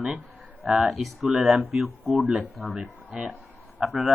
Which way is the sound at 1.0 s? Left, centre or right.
Centre.